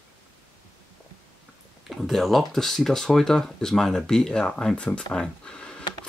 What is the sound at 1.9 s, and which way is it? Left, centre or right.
Speech, centre.